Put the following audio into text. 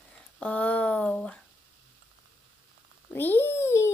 Oh. Wee.